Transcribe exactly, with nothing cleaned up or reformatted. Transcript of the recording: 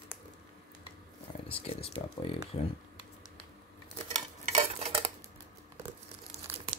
Alright, let's get this bad boy open.